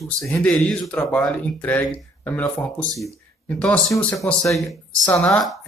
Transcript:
Você renderize o trabalho e entregue da melhor forma possível. Então assim você consegue sanar.